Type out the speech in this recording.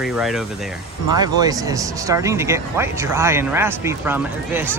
Right over there. My voice is starting to get quite dry and raspy from this.